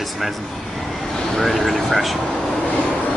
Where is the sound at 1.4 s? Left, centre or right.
Centre.